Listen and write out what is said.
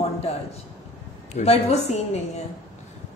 Montage, but वो scene नहीं है।